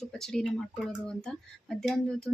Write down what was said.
ಪಚಡಿನ ಮಾಡ್ಕೊಳ್ಳೋದು ಅಂತ. ಮಧ್ಯಾಹ್ನದ ಹೊತ್ತು.